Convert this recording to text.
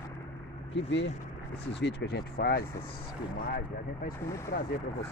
que vê esses vídeos que a gente faz, essas filmagens. A gente faz com muito prazer para vocês.